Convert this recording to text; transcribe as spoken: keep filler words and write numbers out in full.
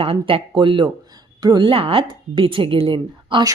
প্রাণ ত্যাগ করল। প্রহ্লাদ বেঁচে গেলেন।